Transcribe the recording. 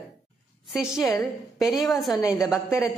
சிஷ்யர் பெரியவா சொன்ன இந்த பக்தரை